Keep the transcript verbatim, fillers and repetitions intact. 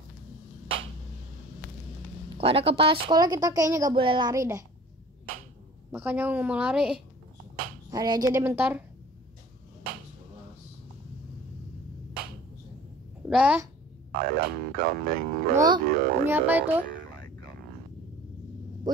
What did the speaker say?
Kalau ada kepala sekolah kita kayaknya gak boleh lari deh. Makanya aku nggak mau lari. Lari aja deh bentar. Udah. Mau bunyi apa itu?